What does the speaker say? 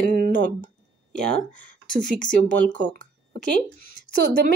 Knob, yeah, to fix your ballcock. Okay, so the